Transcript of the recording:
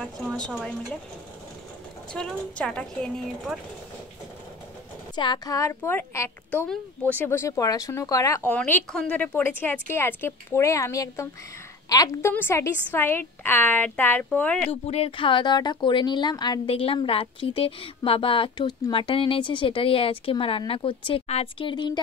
কাকিমা সবাই মিলে। চলুন চাটা খেয়ে নিই। এরপর চা খাওয়ার পর একদম বসে বসে পড়াশুনো করা, অনেকক্ষণ ধরে পড়েছি আজকে। আজকে পড়ে আমি একদম একদম স্যাটিসফাইড। আর তারপর দুপুরের খাওয়া দাওয়াটা করে নিলাম। আর দেখলাম রাত্রিতে বাবা একটু মাটন এনেছে, সেটারই আজকে মা রান্না করছে। আজকের দিনটা।